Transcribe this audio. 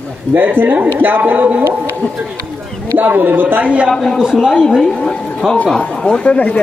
गए थे ना, क्या बोले भैया, क्या बोले बताइए आप, इनको सुनाइए भाई। हाँ का।